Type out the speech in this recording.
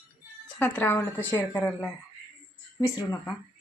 चला तर, आवडलं तर शेअर करायला विसरू नका.